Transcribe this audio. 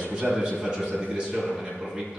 Scusate se faccio questa digressione, ma ne approfitto.